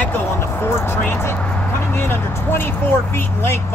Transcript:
Echo on the Ford Transit, coming in under 24 feet in length.